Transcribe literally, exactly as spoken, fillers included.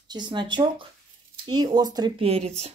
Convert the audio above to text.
Чесночок и острый перец.